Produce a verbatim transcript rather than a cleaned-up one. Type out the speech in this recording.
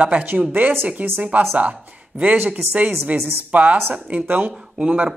Tá pertinho desse aqui sem passar. Veja que seis vezes passa, então o número